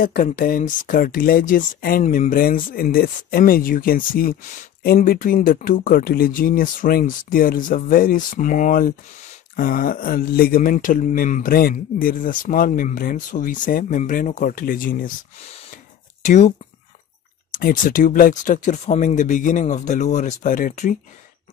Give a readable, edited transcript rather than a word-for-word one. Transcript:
Contains cartilages and membranes. In this image you can see in between the two cartilaginous rings there is a very small ligamental membrane. There is a small membrane, so we say membranocartilaginous. Tube, it's a tube-like structure forming the beginning of the lower respiratory